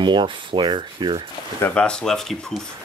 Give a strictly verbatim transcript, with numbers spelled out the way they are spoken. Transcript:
More flair here. Like that Vasilevskiy poof.